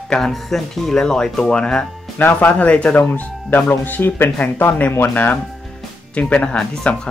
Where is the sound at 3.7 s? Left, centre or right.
Left.